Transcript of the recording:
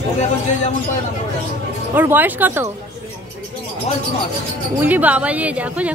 ওর বয়স কত? উলি বাবা যে দেখো।